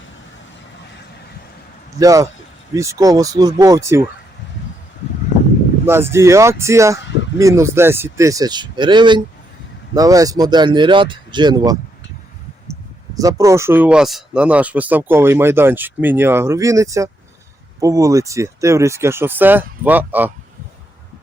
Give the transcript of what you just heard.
Для військовослужбовців у нас діє акція мінус 10 тисяч гривень на весь модельний ряд Джинва. Запрошую вас на наш виставковий майданчик Міні-Агро Вінниця по вулиці Тиврівське шосе 2А.